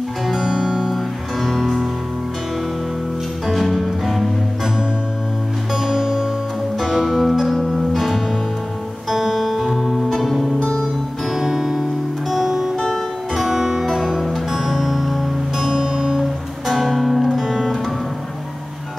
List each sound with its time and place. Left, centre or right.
0.3 s music: centre
1.4 s music: centre
3.4 s music: centre
5.9 s music: centre
7.1 s music: centre
12.7 s music: centre
15.6 s music: centre
16.6 s music: centre